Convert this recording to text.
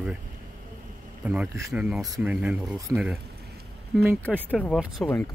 Բնակիչներն ասում են, են ռուսները, մենք այստեղ վարձով ենք։